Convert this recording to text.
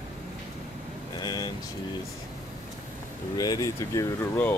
And she's ready to give it a roll.